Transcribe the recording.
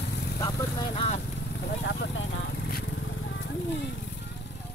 តើពិតមែនអត់ឥឡូវតើពិតមែនអត់?